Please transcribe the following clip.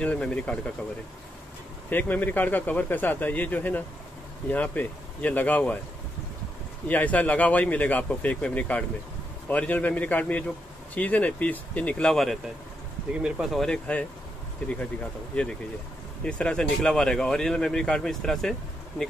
Original memory card का cover है। Fake memory card का कवर कैसा आता है, ये जो है ना यहाँ पे ये लगा हुआ है, ये ऐसा लगा हुआ ही मिलेगा आपको fake memory card में। Original memory card में ये जो चीज़ है ना पीस, ये निकला हुआ रहता है। देखिए मेरे पास और एक है, ये दिखाता हूँ। ये देखिए, ये इस तरह से निकला हुआ रहेगा। Original memory card में इस तरह से निकला।